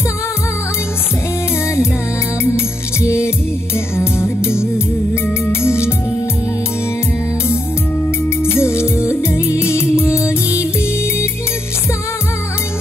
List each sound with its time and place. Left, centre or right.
2.4 s music: left
8.4 s music: left